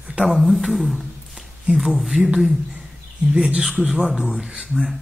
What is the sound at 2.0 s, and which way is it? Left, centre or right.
Speech, centre.